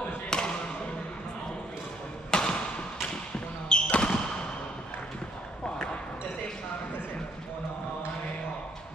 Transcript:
The same. The same.